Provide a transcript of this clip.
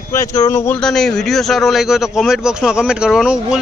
Subscribe કરવાનું ભૂલતા નહીં. વિડીયો સારો લાગ્યો હોય તો કોમેન્ટ બોક્સમાં કમેન્ટ કરવાનું ભૂલ.